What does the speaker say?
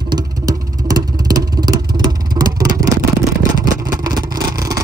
(no speech)